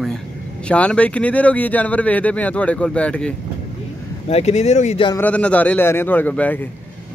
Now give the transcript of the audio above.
شان بھائی، کنی دیر ہو گئی جانور ویکھدے پئے آں تہاڈے کول بیٹھ کے؟ میں کنی دیر ہو گئی جانوراں دے نظارے لے رہے آں تہاڈے کول بہہ کے؟